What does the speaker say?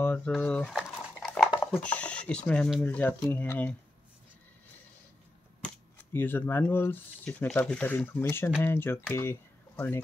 और कुछ इसमें हमें मिल जाती हैं यूज़र मैनुअल्स, जिसमें काफ़ी सारी इंफॉर्मेशन है जो कि पढ़ने।